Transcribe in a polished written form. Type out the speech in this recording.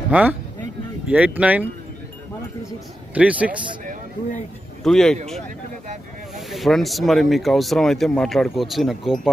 893628. Friends, మరి మీకు అవసరం అయితే మాట్లాడుకోవచ్చు. ఈయన గోపాల్.